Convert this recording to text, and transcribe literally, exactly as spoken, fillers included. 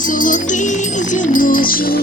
Золотий дзвіночок.